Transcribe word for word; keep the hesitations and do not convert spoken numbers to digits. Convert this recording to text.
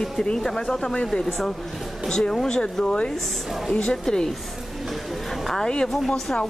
Trinta, mas olha o tamanho deles, são G um, G dois e G três. Aí eu vou mostrar.